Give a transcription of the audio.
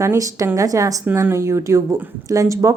కానీ ఇష్టంగా చేస్తున్నాను YouTube. Lunch box.